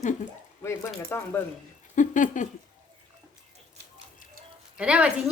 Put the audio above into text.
บ่อยากเบิ่งก็ต้องเบิ่ง แต่ได้ว่าสิ